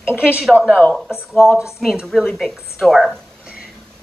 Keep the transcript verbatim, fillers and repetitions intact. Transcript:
In case you don't know, a squall just means a really big storm.